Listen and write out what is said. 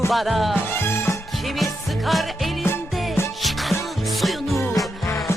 Bana. Kimi sıkar elinde çıkarır suyunu.